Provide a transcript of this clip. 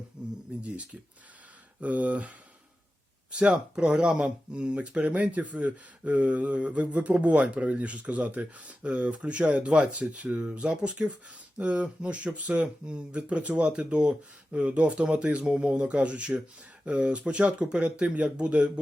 Індійські. Вся програма експериментів, випробувань, правильніше сказати, включає 20 запусків, ну, щоб все відпрацювати до автоматизму, умовно кажучи. Спочатку, перед тим, як буде